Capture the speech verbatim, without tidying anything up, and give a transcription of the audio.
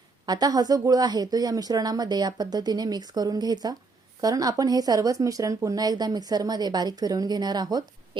आता हा जो गूळ आहे तो या मिश्रणामध्ये या पद्धतीने मिक्स करून घ्यायचा, कारण आपण हे सर्वच मिश्रण पुन्हा एकदा मिक्सरमध्ये बारीक फिरवून घेणार आहोत.